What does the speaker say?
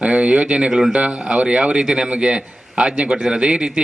ಯೋಜನೆಗಳುಂಟು, ಅವರು ಯಾವ ರೀತಿ ನಮಗೆ ಆಜ್ಞೆ ಕೊಟ್ಟಿದ್ದಾರೆ ಅದೇ ರೀತಿ.